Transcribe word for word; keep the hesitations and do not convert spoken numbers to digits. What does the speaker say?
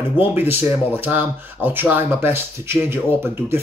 And it won't be the same all the time. I'll try my best to change it up and do different.